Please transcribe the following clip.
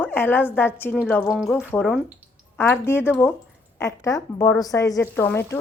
এলাচ, দারচিনি, লবঙ্গ ফোড়ন, আর দিয়ে দেবো একটা বড় সাইজের টমেটো।